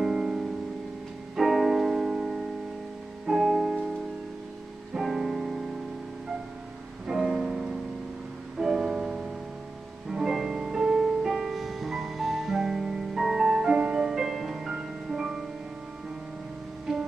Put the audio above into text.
(no speech)